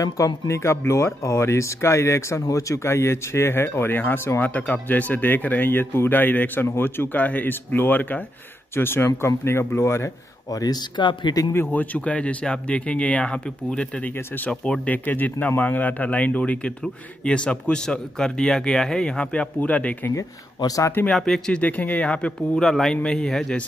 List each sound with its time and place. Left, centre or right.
0.0 s speech: left
0.6 s speech: left
8.7 s speech: left
10.5 s speech: left
11.5 s speech: left
14.1 s speech: left
14.5 s a man's voice: centre
20.2 s speech: left
21.1 s speech: centre
21.5 s a man's voice: left; by 23.6 s centre